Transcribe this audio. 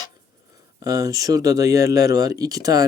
Şurada da yerler var. İki tane.